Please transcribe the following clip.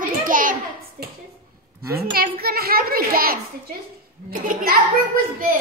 Again. Stitches. He's never gonna have it again. Stitches. That root was big.